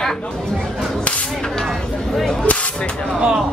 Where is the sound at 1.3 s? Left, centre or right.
Centre.